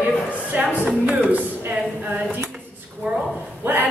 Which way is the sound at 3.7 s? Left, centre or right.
Right.